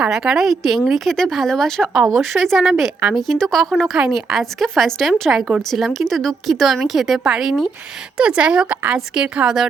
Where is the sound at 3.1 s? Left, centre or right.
Centre.